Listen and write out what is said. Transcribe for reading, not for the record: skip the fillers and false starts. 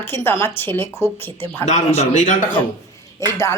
কিন্তু আমার ছেলে খুব খেতে ভালো। দারুণ দারুণ, এই ডালটা খাবো। এই ডাল।